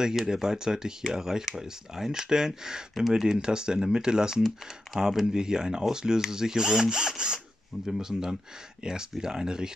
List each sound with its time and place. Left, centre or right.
0.0 s speech: centre